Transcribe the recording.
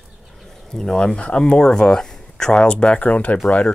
You know, I'm more of a trials background type rider.